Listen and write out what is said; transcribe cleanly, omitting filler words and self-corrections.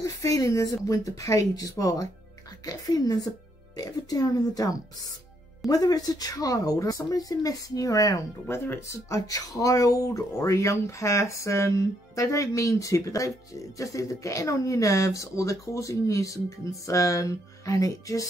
The feeling there's with the page as well, I get a feeling there's a bit of a down in the dumps. Whether it's a child or somebody's been messing you around, whether it's a child or a young person, they don't mean to, but they've just either getting on your nerves or they're causing you some concern, and it just